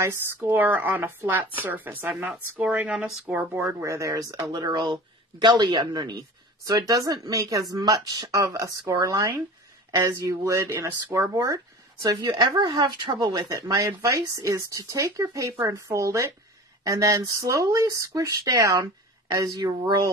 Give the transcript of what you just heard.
I score on a flat surface. I'm not scoring on a scoreboard where there's a literal gully underneath. So it doesn't make as much of a scoreline as you would in a scoreboard. So if you ever have trouble with it, my advice is to take your paper and fold it and then slowly squish down as you roll.